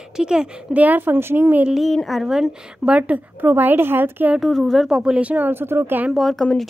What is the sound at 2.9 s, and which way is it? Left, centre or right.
Speech, right.